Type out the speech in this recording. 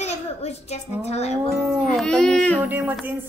If it was just Nutella, it wasn't. Oh, can you show them what's inside?